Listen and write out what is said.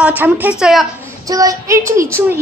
잘못했어요. 제가 1층, 2층.